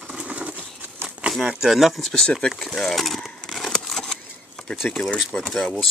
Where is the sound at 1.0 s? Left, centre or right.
Centre.